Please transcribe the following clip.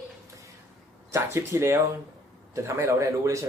จากคลิปที่แล้วจะทำให้เราได้รู้เลยใช่ไหม